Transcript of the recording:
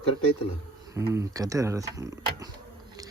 Correct ಐತಲ್ಲ? ಹ್ಞೂ, ಕತೆ.